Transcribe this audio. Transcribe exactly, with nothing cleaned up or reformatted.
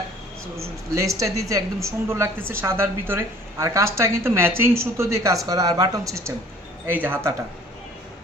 লেসটা দিয়েছে, একদম সুন্দর লাগতেছে সাদার ভিতরে। আর কাজটা কিন্তু ম্যাচিং সুতো দিয়ে কাজ করা, আর বাটন সিস্টেম। এই যে হাতাটা।